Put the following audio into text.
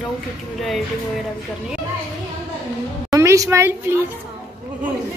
क्योंकि मुझे एडिटिंग वगैरह भी करनी है। Mummy smile please.